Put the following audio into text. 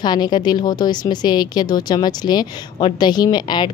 खाने का दिल हो तो इसमें से 1 या 2 चम्मच लें और दही में ऐड।